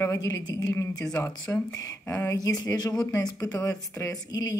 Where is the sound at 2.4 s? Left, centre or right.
Left.